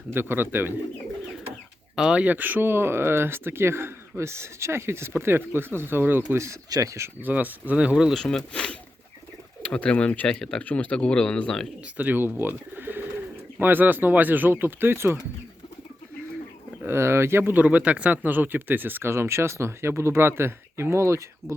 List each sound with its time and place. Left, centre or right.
0.1 s speech: right
2.0 s speech: centre
2.2 s speech: right
6.3 s speech: right
6.7 s speech: right
7.2 s speech: right
8.1 s speech: centre
10.2 s speech: centre
10.6 s speech: left
11.9 s speech: right
16.8 s speech: right
17.6 s speech: right